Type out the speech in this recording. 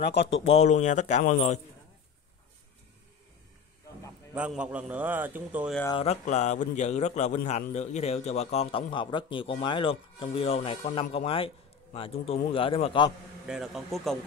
Nó có turbo luôn nha tất cả mọi người. Vâng, một lần nữa chúng tôi rất là vinh dự, rất là vinh hạnh được giới thiệu cho bà con tổng hợp rất nhiều con máy luôn. Trong video này có 5 con máy mà chúng tôi muốn gửi đến bà con. Đây là con cuối cùng.